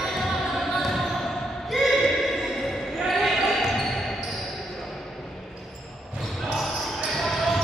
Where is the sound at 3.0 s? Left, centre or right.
Centre.